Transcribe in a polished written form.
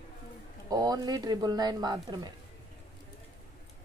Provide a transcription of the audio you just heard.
Only 999 మాత్రమే.